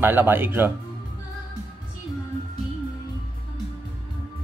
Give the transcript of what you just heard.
7 là 7XR.